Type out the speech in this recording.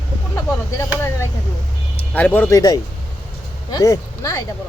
কোনটা বড়? যেটা বড় এটা রেখে দিও। আরে বড় তো এটাই। হ্যাঁ? দে। না, এটা বড়।